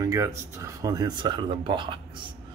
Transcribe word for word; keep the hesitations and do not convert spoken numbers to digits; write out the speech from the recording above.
Got stuff on the inside of the box.